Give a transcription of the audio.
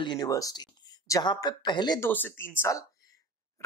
University, जहां पे पहले 2 से 3 साल।